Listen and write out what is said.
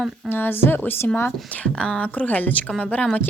з усіма кругелечками. Беремо ті.